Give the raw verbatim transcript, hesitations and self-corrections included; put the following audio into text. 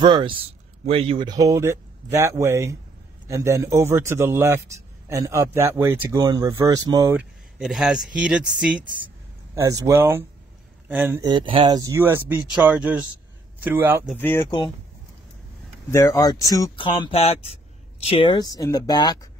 Reverse, where you would hold it that way and then over to the left and up that way to go in reverse mode. It has heated seats as well, and it has U S B chargers throughout the vehicle. There are two compact chairs in the back.